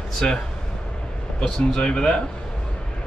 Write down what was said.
Buttons over there.